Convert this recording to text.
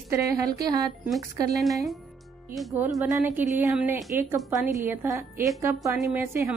इस तरह हल्के हाथ मिक्स कर लेना है। ये घोल बनाने के लिए हमने 1 कप पानी लिया था। 1 कप पानी में से हम।